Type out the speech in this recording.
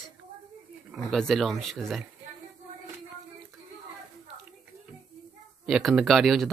Güzel olmuş, güzel. Yakında kar yağınca.